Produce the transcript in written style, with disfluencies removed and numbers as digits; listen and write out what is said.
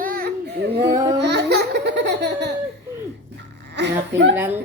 Akin lang.